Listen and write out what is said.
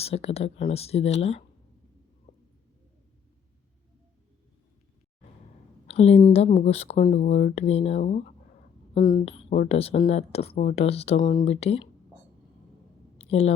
ಸಖತ್ತಾಗಿ ಕಾಣಿಸ್ತಿದೆ ಅಲ್ಲ. ಅಲ್ಲಿಂದ ಮುಗಿಸ್ಕೊಂಡು ಹೊರಟ್ವಿ ನಾವು. ಒಂದು 10 ಫೋಟೋಸ್ ತೊಗೊಂಡ್ಬಿಟ್ಟು ಎಲ್ಲ.